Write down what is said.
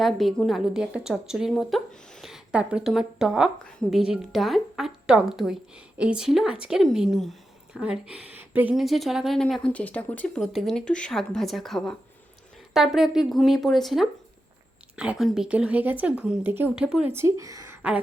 বেগুন আলু দিয়ে একটা চচ্চড়ির মতো, তারপরে তোমার টক, বিড়ির ডাল আর টক দই, এই ছিল আজকের মেনু। আর প্রেগনেন্সি চলাকালীন আমি এখন চেষ্টা করছি প্রত্যেকদিন একটু শাক ভাজা খাওয়া। তারপরে একটু ঘুমিয়ে পড়েছিলাম, আর এখন বিকেল হয়ে গেছে, ঘুম থেকে উঠে পড়েছি। আর।